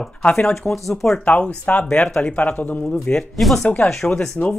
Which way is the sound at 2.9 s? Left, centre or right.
Centre.